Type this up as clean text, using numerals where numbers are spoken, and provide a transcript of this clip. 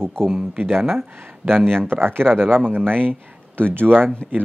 Hukum pidana, dan yang terakhir adalah mengenai tujuan.